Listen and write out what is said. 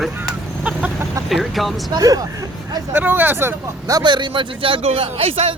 Here it comes. Pero nga sa nabay Rimar Santiago nga. Ay sa.